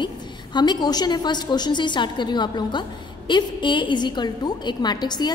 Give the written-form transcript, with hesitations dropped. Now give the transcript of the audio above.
हमें क्वेश्चन है, first question से ही स्टार्ट कर रही हूँ आप लोगों का। If A is equal to एक मैट्रिक्स दिया।